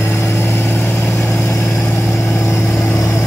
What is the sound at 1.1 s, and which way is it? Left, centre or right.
Vehicle, left.